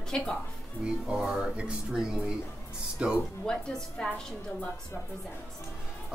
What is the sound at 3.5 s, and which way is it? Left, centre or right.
Speech, centre.